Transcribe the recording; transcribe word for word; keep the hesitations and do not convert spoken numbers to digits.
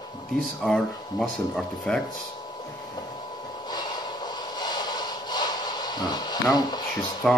These are muscle artifacts. Uh, now she starts.